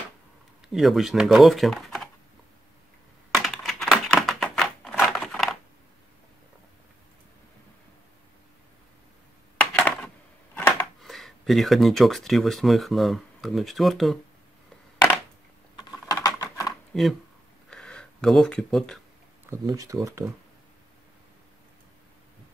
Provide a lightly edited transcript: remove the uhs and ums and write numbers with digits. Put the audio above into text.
И обычные головки. Переходничок с 3/8 на 1/4. И головки под 1/4.